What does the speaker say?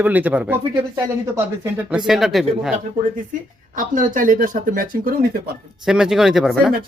Table নিতে পারবে। Coffee table চাইলে নিতে পারবে, centre center table, হ্যাঁ। করে দিছি, আপনারা চাইলে এটার সাথে ম্যাচিং করেও নিতে পারবেন। সেম ম্যাচিং করে নিতে পারবে না?